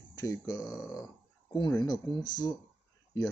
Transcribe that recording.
这个工人的工资，也。